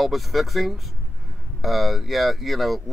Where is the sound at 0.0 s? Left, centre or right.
Centre.